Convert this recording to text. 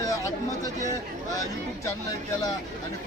आत्माचं जे YouTube channel आहे त्याला आणि.